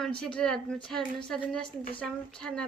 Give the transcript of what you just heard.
Når man siger det der med tallene, så er det næsten det samme tallene.